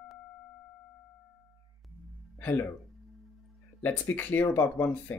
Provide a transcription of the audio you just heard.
Hello. Let's be clear about one thing.